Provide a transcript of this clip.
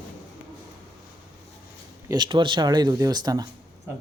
ಎಷ್ಟು ವರ್ಷ ಹಳೆಯದು ದೇವಸ್ಥಾನ?